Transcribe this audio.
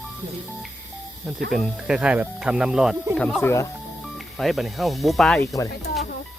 มันจะเป็นคล้ายๆแบบทำน้ำรอดทำเสือ ไปบัดนี้เฮ้าบูปลาอีกบัดนี้ ไปต่อเขา